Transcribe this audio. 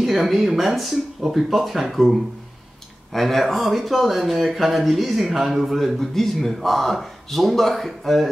En meer mensen op je pad gaan komen. En weet wel, en ik ga naar die lezing gaan over het boeddhisme. Ah, zondag.